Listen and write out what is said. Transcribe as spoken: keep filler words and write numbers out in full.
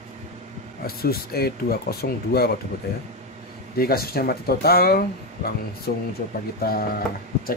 Asus E dua nol dua kode ya. Jadi kasusnya mati total, langsung coba kita cek.